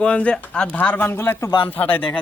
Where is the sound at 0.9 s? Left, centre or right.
Left.